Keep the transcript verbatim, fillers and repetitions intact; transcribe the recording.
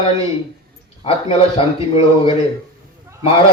आणि आत्म्याला शांती मिळो वगैरे. महाराज.